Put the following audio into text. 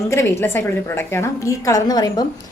ഭയങ്കര വെയിറ്റ്ലെസ് ആയിട്ടുള്ളൊരു പ്രൊഡക്റ്റാണ്. ഈ കളർ എന്ന് പറയുമ്പം.